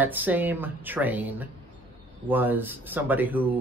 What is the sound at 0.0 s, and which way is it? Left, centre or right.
Speech, centre.